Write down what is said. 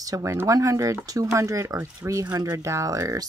To win $100, $200, or $300.